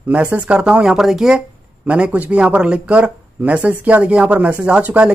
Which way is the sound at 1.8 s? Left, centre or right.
Centre.